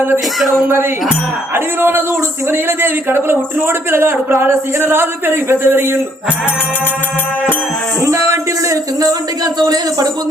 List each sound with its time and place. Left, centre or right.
1.5 s a man's voice: right
8.0 s music: right
9.6 s speech: right